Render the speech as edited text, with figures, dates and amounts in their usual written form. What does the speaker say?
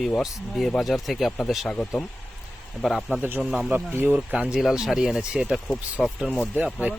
Viewers, বিয়ে বাজার থেকে আপনাদের স্বাগতম। এবার আপনাদের জন্য আমরা পিওর কাঞ্জিলাল শাড়ি এনেছি। এটা খুব সফটের মধ্যে, আপনারা।